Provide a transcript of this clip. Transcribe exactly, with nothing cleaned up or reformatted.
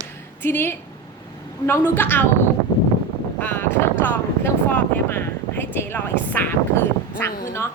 ทีนี้ น้องนุชก็เอา อ่าเครื่องกรองเครื่องฟอกเนี่ยมา ให้เจ๊รออีกสามคืนสามคืนเนาะ